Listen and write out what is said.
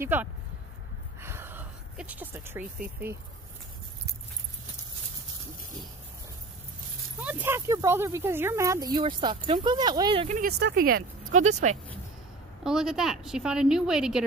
Keep going. It's just a tree, Fifi. Don't attack your brother because you're mad that you were stuck. Don't go that way. They're going to get stuck again. Let's go this way. Oh, look at that. She found a new way to get